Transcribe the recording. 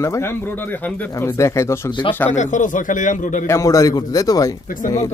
না ভাই? এমব্রয়ডারি 100। আমি দেখাই দর্শকদেরকে সামনে। খরচ হয় খালি এমব্রয়ডারি। এমব্রয়ডারি করতে, তাই তো ভাই?